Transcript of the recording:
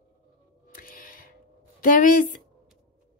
There is